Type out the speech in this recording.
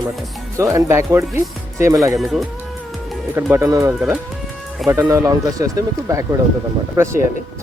అనమాట. So and బ్యాక్వర్డ్కి same ఇలాగే మీకు ఇక్కడ బటన్ ఉన్నది కదా, ఆ button long press చేస్తే మీకు బ్యాక్వర్డ్ అవుతుంది అనమాట. ప్రెస్ చేయాలి.